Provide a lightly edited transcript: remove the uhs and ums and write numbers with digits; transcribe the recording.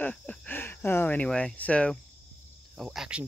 Oh, anyway, so, oh, action.